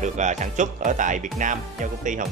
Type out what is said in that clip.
Được sản xuất ở tại Việt Nam do công ty Hồng.